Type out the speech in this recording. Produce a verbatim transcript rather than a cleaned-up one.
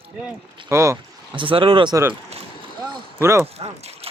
हो, असं सरळ उरव, सरळ उरव.